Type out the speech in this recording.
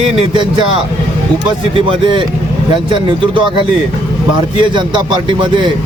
नेत्यांच्या उपस्थितीमध्ये, त्यांच्या नेतृत्वाखाली भारतीय जनता पार्टीमध्ये.